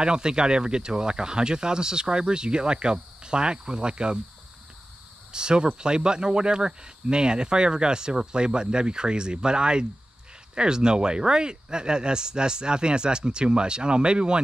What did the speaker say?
I don't think I'd ever get to like 100,000 subscribers. You get like a plaque with like a silver play button or whatever. Man, if I ever got a silver play button, that'd be crazy. But there's no way, right? I think that's asking too much. I don't know, maybe one